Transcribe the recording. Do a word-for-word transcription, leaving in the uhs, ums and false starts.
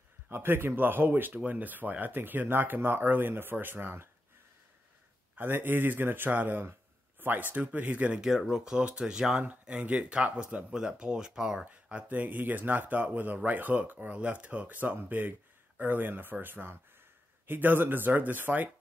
I'm picking Blachowicz to win this fight. I think he'll knock him out early in the first round. I think Izzy's going to try to fight stupid. He's going to get it real close to Jan and get caught with, the, with that Polish power. I think he gets knocked out with a right hook or a left hook, something big early in the first round. He doesn't deserve this fight.